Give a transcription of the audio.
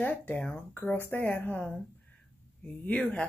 Shut down. Girl, stay at home. You have